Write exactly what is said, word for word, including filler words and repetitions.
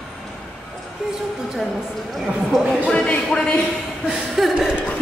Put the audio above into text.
オーケーショットちゃいます。これでいい、これでいい。